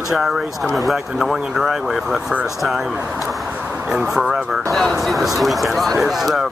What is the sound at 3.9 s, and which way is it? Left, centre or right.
Speech, centre.